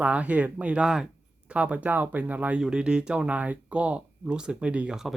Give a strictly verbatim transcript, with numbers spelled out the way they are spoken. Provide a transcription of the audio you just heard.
าเหตุไม่ได้ ข้าพเจ้าเป็นอะไรอยู่ดีๆ เจ้านายก็รู้สึกไม่ดีกับข้าพ